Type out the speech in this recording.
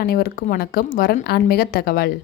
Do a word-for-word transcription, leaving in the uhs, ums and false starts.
அனைவருக்கும் வணக்கம். வரன் ஆன்மீக தகவல்.